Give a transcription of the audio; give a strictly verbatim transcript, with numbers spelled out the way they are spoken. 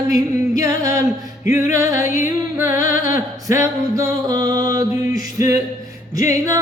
Gel, yüreğime sevda düştü. Ceylan.